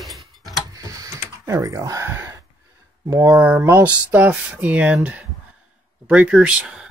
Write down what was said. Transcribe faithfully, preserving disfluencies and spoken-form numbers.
There we go. More mouse stuff and the breakers.